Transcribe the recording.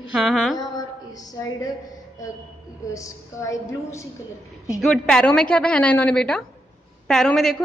हाँ हाँ। और इस side sky blue सी कलर की। गुड। पैरों में क्या पहना है इन्होंने बेटा? पैरों में देखो।